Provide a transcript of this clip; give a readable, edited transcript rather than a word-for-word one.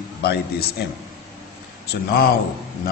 by this M. So now